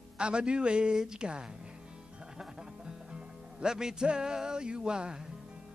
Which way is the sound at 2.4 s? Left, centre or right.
Centre.